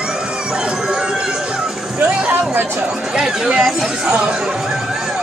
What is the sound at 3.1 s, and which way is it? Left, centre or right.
Speech, centre.